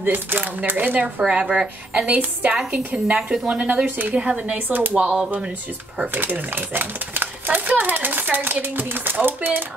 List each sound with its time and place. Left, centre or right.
0.0 s a child's voice: right
1.2 s speech: centre
2.0 s a child's voice: right
4.1 s speech: right
4.6 s a child's voice: right
4.9 s speech: right
6.1 s a child's voice: right